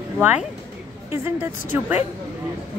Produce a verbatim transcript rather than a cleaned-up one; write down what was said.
Why? Isn't that stupid?